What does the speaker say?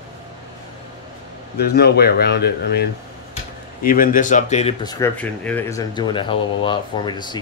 There's no way around it. I mean, even this updated prescription isn't doing a hell of a lot for me to see.